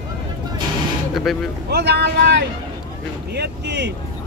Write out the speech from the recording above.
ও জামাল ভাই, নিয়ত কি?